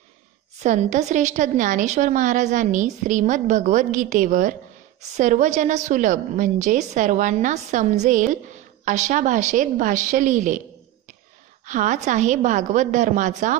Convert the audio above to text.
संतश्रेष्ठ ज्ञानेश्वर महाराजांनी श्रीमद भगवद्गीतेवर सर्वजनसुलभ म्हणजे सर्वांना समजेल अशा भाषेत भाष्य लिहिले. हाच आहे भागवत धर्माचा.